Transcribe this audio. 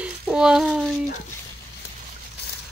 Why?